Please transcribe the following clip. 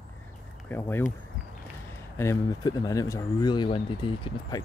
Quite a while. And then when we put them in, it was a really windy day. Couldn't have picked